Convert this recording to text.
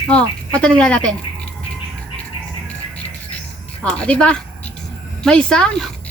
Oh, patuloy na natin. Oh, di ba? May sound.